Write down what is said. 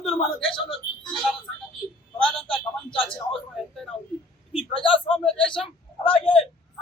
మన దేశంలో చూస్తున్న సంగతి ప్రజలంతా గమనించాల్సిన అవసరం ఎంతైనా ఉంది. ఇది ప్రజాస్వామ్య దేశం. అలాగే.